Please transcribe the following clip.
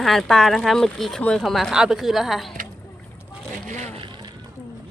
อาหารปลานะคะ เมื่อกี้ขโมยเขามาเขาเอาไปคืนแล้วค่ะ